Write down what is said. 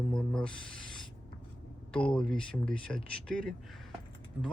На 184.